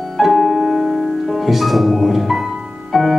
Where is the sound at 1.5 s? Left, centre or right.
Centre.